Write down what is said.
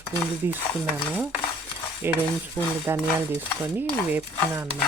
స్పూన్లు తీసుకున్నాను. 7-8 స్పూన్లు ధనియాలు తీసుకొని వేపుకున్నాను.